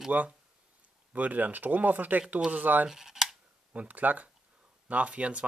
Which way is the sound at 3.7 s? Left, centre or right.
Right.